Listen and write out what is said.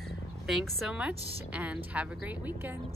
Thanks so much and have a great weekend.